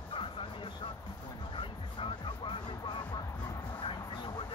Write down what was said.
Gaza nation. Time to start a war, we war, war. Time to show.